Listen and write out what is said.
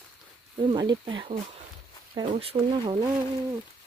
Wb mam li pais ua su noj hauv na.